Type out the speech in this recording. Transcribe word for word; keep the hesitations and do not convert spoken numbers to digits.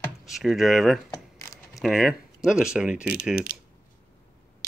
Screwdriver. Right here, another seventy-two tooth.